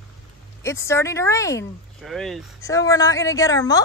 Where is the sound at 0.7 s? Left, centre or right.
Centre.